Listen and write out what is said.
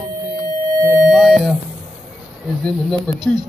And Maya is in the number 2.